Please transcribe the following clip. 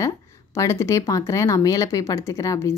படுத்துகிட்டே பார்க்குறேன், நான் மேலே போய் படுத்துக்கிறேன் அப்படின்னு.